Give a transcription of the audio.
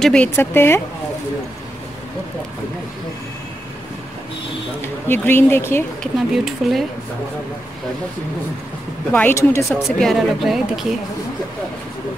मुझे भेज सकते हैं। ये ग्रीन देखिए कितना ब्यूटीफुल है। वाइट मुझे सबसे प्यारा लग रहा है, देखिए।